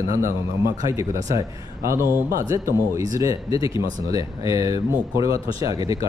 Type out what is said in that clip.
なんだろうな、まあ書いてください。まあ Z もいずれ出てきますので、もうこれは年明けてから。